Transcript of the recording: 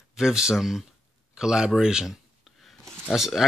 Vivsom collaboration. That's